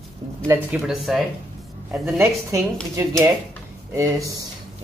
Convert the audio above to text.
Let's keep it aside. And the next thing which you get is